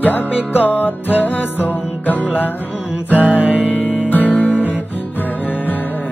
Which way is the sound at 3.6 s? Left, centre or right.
Left.